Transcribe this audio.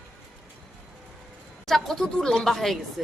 কত দূর লম্বা হয়ে গেছে।